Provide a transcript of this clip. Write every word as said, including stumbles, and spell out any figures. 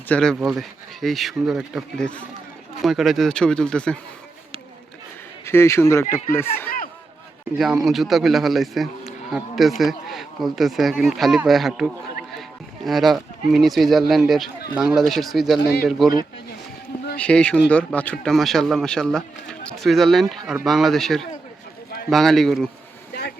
যারে বলে সেই সুন্দর একটা প্লেস। সময় কাটাইতেছে, ছবি তুলতেছে, সেই সুন্দর একটা প্লেস। যে আম্মু জুতা খুলে ফেলাইছে, হাঁটতেছে, বলতেছে এখন খালি পায়ে হাঁটুক। এরা মিনি সুইজারল্যান্ডের, বাংলাদেশের সুইজারল্যান্ডের গরু, সেই সুন্দর বাছুরটা, মাশাল্লাহ মাশাল্লাহ। সুইজারল্যান্ড আর বাংলাদেশের বাঙালি গরু।